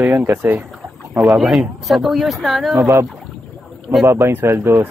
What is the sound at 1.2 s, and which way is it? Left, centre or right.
Speech, centre.